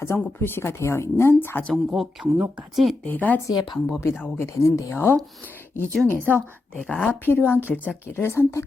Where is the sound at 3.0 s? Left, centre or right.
Left.